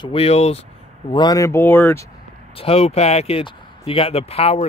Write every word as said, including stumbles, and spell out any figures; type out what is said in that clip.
Wheels, running boards, tow package. You got the power.